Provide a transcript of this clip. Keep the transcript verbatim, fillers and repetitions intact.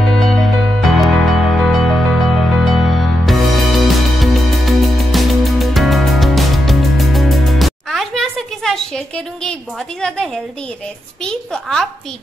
आज मैं आप सबके साथ शेयर करूंगी एक बहुत ही ज़्यादा हेल्दी रेसिपी, तो आप।